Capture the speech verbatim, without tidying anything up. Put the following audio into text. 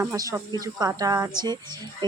আমার সব কিছু কাটা আছে।